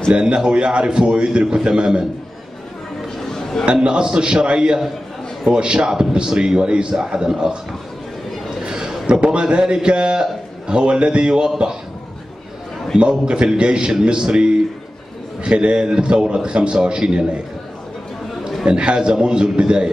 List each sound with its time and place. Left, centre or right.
0.1 s a man's voice: right
3.2 s chatter: centre
3.8 s a man's voice: right
5.8 s a man's voice: right
8.6 s a sound: right
9.0 s a man's voice: right
9.6 s a man's voice: right
13.1 s a man's voice: right
18.7 s a man's voice: right
18.9 s a man's voice: right